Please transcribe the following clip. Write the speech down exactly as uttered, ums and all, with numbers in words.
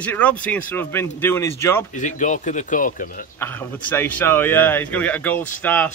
Is it Rob seems to have been doing his job? Is it Gorka the Corker, mate? I would say so, yeah. yeah. He's going to get a gold star.